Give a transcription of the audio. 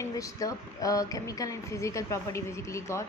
In which the chemical and physical property basically got.